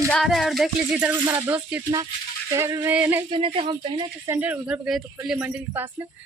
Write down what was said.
जा रहे हैं और देख लीजिए इधर हमारा दोस्त कितना पैर में नहीं पहने थे, हम पहने थे सैंडल, उधर गए तो खोले मंदिर के पास में।